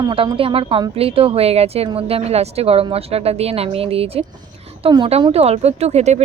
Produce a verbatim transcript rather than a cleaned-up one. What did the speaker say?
মোটামুটি আমার কমপ্লিটও হয়ে গেছে। এর মধ্যে আমি লাস্টে গরম মশলাটা দিয়ে নামিয়ে দিয়েছি। তো মোটামুটি অল্প একটু খেতে।